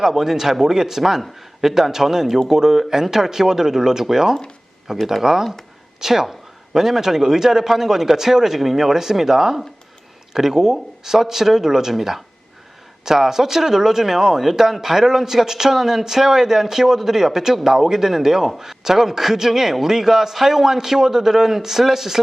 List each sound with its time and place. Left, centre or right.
0.1 s a woman's voice: centre